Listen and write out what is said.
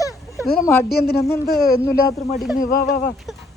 ഇതിന് മടി എന്തിനാ? എന്ത് എന്നുമില്ലാത്തൊരു മടി. വാ വാ വാ.